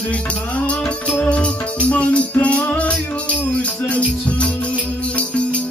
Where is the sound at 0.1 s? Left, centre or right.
Left.